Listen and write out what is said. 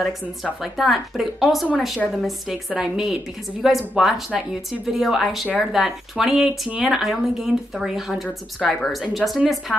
And stuff like that. But I also want to share the mistakes that I made, because if you guys watched that YouTube video, I shared that 2018, I only gained 300 subscribers. And just in this past